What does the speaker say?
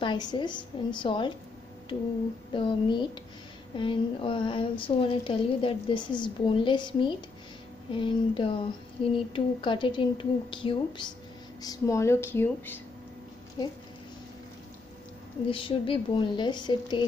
Spices and salt to the meat. And I also want to tell you that this is boneless meat, and you need to cut it into cubes, smaller cubes. Okay, this should be boneless. It tastes